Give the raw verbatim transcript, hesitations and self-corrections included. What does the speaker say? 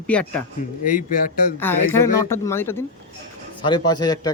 পেয়ারটা। হুম, এই পেয়ারটা হ্যাঁ, এখানে নটটা মাদিটা দিন। সাড়ে পাঁচ হাজার টাকা।